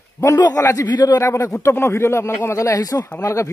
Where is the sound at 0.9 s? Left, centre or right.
Left.